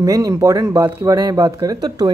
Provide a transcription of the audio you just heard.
main important बात के बारे में बात करें तो